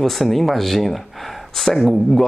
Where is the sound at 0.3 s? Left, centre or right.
Centre.